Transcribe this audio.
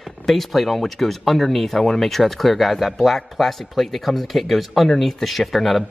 Base plate on, which goes underneath. I want to make sure that's clear, guys. That black plastic plate that comes in the kit goes underneath the shifter, not